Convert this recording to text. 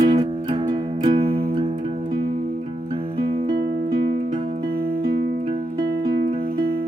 (no speech)